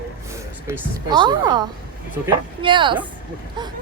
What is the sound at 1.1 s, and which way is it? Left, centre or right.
Speech, centre.